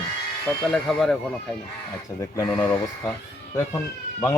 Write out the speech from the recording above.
সকালে খাবার এখনো খাইনি। আচ্ছা, দেখলেন ওনার অবস্থা। তো এখন বাংলা।